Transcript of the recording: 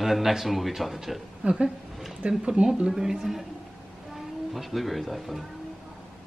And then the next one will be chocolate chip. Okay. Then put more blueberries in it. How much blueberries I put in?